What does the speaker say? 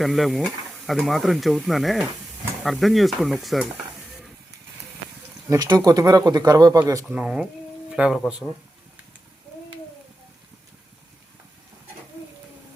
తినలేము, అది మాత్రం చెబుతున్నానే, అర్థం చేసుకోండి ఒకసారి. నెక్స్ట్ కొత్తిమీర కొద్ది కరివేపాకు వేసుకున్నాము ఫ్లేవర్ కోసం.